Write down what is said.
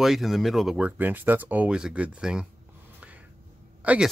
Light in the middle of the workbench, that's always a good thing. I guess.